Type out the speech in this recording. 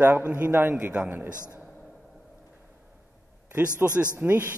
Sterben hineingegangen ist. Christus ist nicht